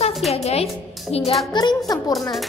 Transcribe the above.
Ya guys, hingga kering sempurna.